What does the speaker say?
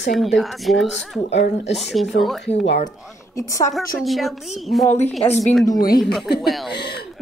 Some date goals to earn a silver reward. It's actually what Molly has been doing.